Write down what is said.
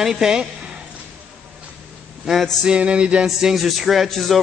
Paint. Not seeing any dents, dings, or scratches.